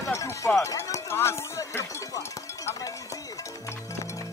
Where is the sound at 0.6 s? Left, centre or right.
Left.